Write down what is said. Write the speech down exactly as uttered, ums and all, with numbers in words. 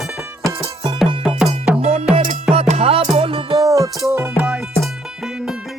মনের কথা বলবো তোমায়। পিন্দি।